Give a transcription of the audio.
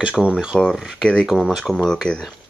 Es como mejor queda y como más cómodo queda.